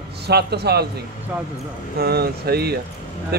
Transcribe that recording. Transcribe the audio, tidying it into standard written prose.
7 سال سی۔ 7 سال۔ ہاں، صحیح آ۔ تے